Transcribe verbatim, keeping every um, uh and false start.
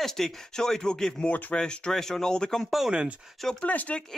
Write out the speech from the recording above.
Plastic, so it will give more stress on all the components. So plastic.